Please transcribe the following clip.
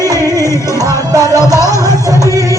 म्हातारा वासनी.